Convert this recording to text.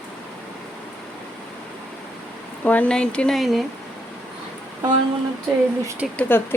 199-এ আমার মনে হচ্ছে এই লিপস্টিকটা তার থেকে।